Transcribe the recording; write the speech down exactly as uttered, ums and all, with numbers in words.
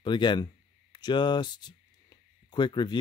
But again, just quick review.